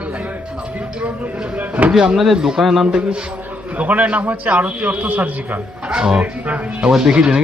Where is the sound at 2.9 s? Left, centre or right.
Right.